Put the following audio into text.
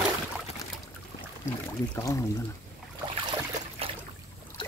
Cái này có không đó nè.